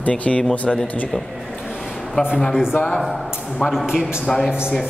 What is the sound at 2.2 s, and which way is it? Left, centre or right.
Speech, left.